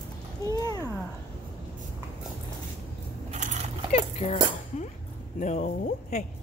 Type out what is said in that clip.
Yeah. Good girl. Hmm? No. Hey.